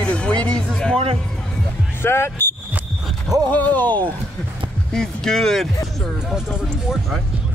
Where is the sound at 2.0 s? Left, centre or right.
Left.